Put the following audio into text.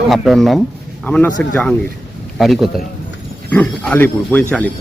আপনার নাম? আমার নাম শেখ জাহাঙ্গীর। বাড়ি কোথায়? আলিপুর, বইঞ্চি আলিপুর।